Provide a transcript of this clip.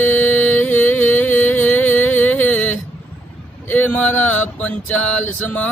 એ મારા પંચાલ સમાજ.